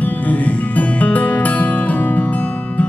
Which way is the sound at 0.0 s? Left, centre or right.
Left.